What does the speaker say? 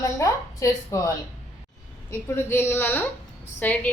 చేసుకోవాలి. ఇప్పుడు దీన్ని మనం సైడ్.